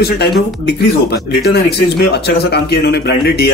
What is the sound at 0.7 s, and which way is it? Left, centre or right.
Speech, left.